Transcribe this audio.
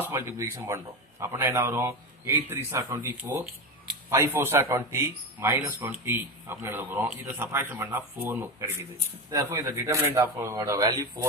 Multiplication பண்றோம். அப்படின்னா என்ன வரும்? 8 3 are 24, 5 4 are 20, minus 20 அப்படின்னு எழுத போறோம். இதை சப்ராக்ஷன் பண்ணா 4 கிடைக்குது. Therefore, இந்த determinant of value 4.